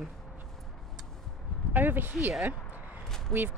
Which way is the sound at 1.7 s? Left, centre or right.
Right.